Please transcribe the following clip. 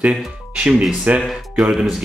Şimdi ise gördüğünüz gibi.